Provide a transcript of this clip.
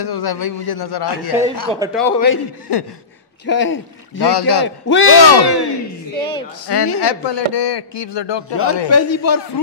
भाई मुझे नजर आ गया। इसको हटाओ भाई। क्या है ये? क्या है? An apple a day keeps the doctor away. यार पहली बार।